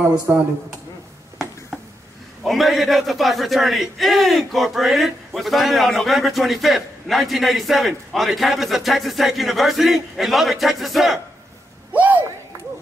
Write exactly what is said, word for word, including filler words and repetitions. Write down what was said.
Was founded. Omega Delta Phi Fraternity Incorporated was founded on November twenty-fifth, nineteen eighty-seven, on the campus of Texas Tech University in Lubbock, Texas, sir. Woo!